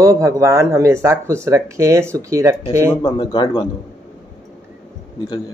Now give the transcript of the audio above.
भगवान हमेशा खुश रखें, सुखी रखें। ऐसे मत बांधना, गांठ बांधो, निकल जाए।